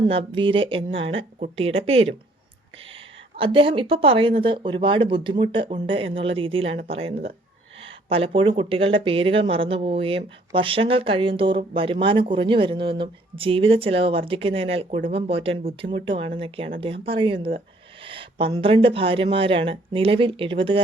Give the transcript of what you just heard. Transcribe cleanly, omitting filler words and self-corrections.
നബ്വീരെ എന്നാണ് കുട്ടിയുടെ പേരും. അദ്ദേഹം ഇപ്പോൾ പറയുന്നത് ഒരുപാട് ബുദ്ധിമുട്ട് ഉണ്ട് എന്നുള്ള രീതിയിലാണ് പറയുന്നത്. പലപ്പോഴും കുട്ടികളുടെ പേരുകൾ മറന്നു പോവുകയും വർഷങ്ങൾ കഴിയുന്തോറും വരുമാനം കുറഞ്ഞു വരുന്നുവെന്നും ജീവിത ചെലവ് വർദ്ധിക്കുന്നതിനാൽ കുടുംബം പോറ്റാൻ ബുദ്ധിമുട്ടുമാണെന്നൊക്കെയാണ് അദ്ദേഹം പറയുന്നത്. 12 ഭാര്യമാരാണ് നിലവിൽ 70.